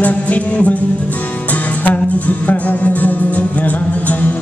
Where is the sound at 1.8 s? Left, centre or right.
Left.